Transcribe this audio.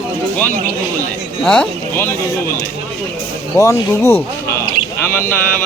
বন ঘুঘু বলে। হ্যাঁ, বন ঘুঘু বলে। বন ঘুঘু। আমার নাম।